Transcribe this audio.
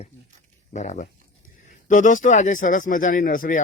બરાબર. તો દોસ્તો, આજે સરસ મજાની નર્સરી.